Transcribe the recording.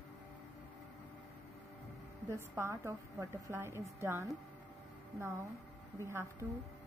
This part of butterfly is done. Now we have to